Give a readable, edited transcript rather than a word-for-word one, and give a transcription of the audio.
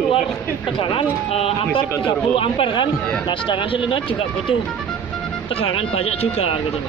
Keluar tegangan ampere 30 ampere kan. Nah, sedangkan solenoid juga butuh tegangan banyak juga gitu.